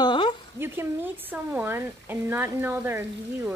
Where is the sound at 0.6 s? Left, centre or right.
Centre.